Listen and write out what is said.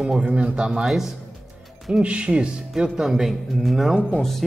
Movimentar mais. Em X eu também não consigo.